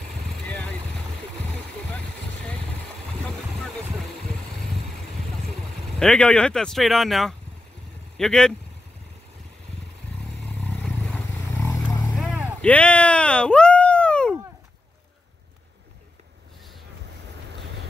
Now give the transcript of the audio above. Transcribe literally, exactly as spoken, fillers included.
Yeah, go back to the shade. Come turn this way a little bit. There you go. You'll hit that straight on now. You're good? Yeah! Yeah! Woo!